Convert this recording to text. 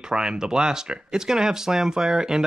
Prime the blaster. It's going to have Slamfire, and